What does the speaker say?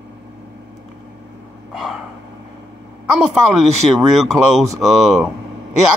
I'm gonna follow this shit real close. Yeah, I